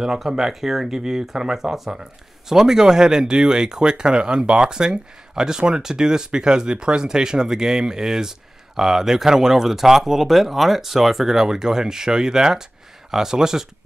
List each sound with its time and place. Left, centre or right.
0.0 s speech: centre